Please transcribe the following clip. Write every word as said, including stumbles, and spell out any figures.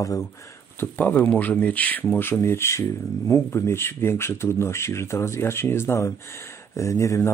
To Paweł może mieć, może mieć, mógłby mieć większe trudności, że teraz ja cię nie znałem, nie wiem.